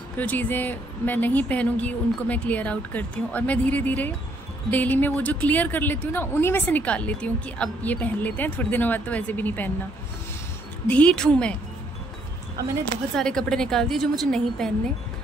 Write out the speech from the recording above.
जो चीज़ें मैं नहीं पहनूंगी उनको मैं क्लियर आउट करती हूँ और मैं धीरे धीरे डेली में वो जो क्लियर कर लेती हूँ ना, उन्हीं में से निकाल लेती हूँ कि अब ये पहन लेते हैं, थोड़े दिनों बाद तो वैसे भी नहीं पहनना। ढीठ हूँ मैं। अब मैंने बहुत सारे कपड़े निकाल दिए जो मुझे नहीं पहनने।